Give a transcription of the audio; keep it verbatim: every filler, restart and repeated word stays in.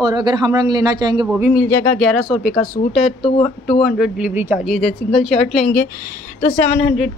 और अगर हम रंग लेना चाहेंगे वो भी मिल जाएगा। ग्यारह सौ रुपये का सूट है, तो two hundred delivery charges है। सिंगल शर्ट लेंगे तो सेवन हंड्रेड।